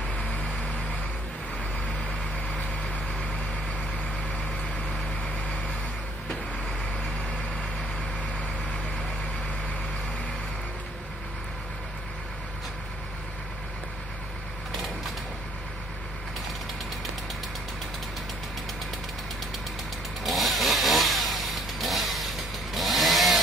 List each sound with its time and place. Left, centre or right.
0.1 s vehicle: left
5.2 s vehicle: left
20.2 s chainsaw: centre
22.8 s a sound: centre